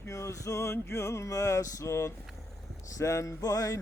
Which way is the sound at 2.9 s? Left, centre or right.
Left.